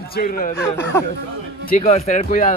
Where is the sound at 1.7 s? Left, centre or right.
Left.